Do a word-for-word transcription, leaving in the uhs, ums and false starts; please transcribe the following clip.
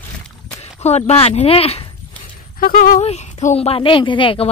หอดบ้านแท้ๆ โอ้ยทงบ้านเองแท้ๆก็